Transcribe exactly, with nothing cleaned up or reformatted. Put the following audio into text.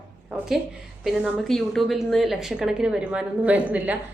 Okay, പിന്നെ നമുക്ക് യൂട്യൂബിൽ നിന്ന് ലക്ഷക്കണക്കിന് വരുമാനമൊന്നും വരുന്നില്ല.